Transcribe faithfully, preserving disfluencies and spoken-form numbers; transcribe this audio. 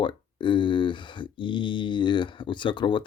Е, І оця кровотеча.